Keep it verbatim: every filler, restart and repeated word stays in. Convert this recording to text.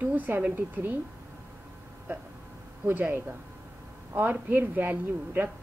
दो सौ तिहत्तर हो जाएगा और फिर वैल्यू रख।